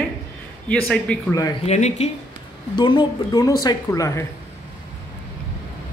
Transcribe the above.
ये साइड भी खुला है, यानी कि दोनों साइड खुला है।